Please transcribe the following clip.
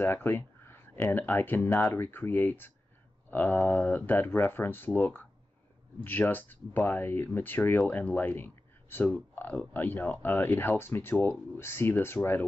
Exactly, and I cannot recreate that reference look just by material and lighting. So it helps me to see this right